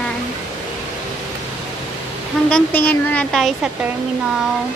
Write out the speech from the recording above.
Hanggang tingin muna tayo sa terminal.